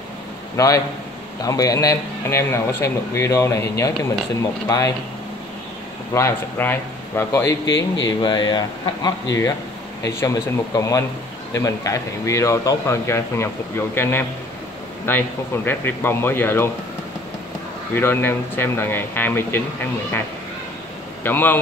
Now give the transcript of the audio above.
Rồi, tạm biệt anh em. Anh em nào có xem được video này thì nhớ cho mình xin một like và subscribe, và có ý kiến gì về thắc mắc gì á thì cho mình xin một comment để mình cải thiện video tốt hơn cho nhằm phục vụ cho anh em. Đây, có phần Red Ribbon mới về luôn. Video anh em xem là ngày 29 tháng 12. Cảm ơn.